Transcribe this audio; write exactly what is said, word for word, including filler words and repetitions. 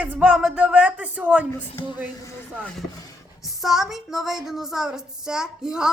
З вами Давид, сьогодні у нас новий динозавр. Самий новий динозавр — це гігант.